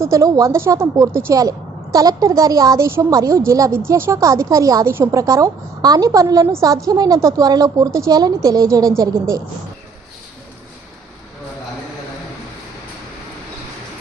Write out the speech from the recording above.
పరిస్థితులు 100% పూర్తి చేయాలి. కలెక్టర్ గారి ఆదేశం మరియు జిల్లా విద్యాశాఖ అధికారి ఆదేశం ప్రకారం అన్ని పనులను సాధ్యమైనంత త్వరలో పూర్తి చేయాలని తెలియజేయడం జరిగింది. రాలేదు కదా.